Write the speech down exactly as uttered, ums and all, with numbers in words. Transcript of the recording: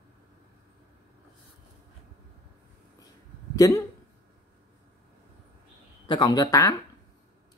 chín ta cộng cho tám.